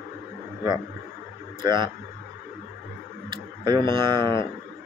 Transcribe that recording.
Kaya, kayong mga